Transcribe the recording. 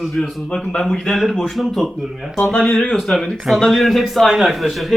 Diyorsunuz. Bakın ben bu giderleri boşuna mı topluyorum ya? Sandalyeleri göstermedik. Sandalyelerin hepsi aynı arkadaşlar.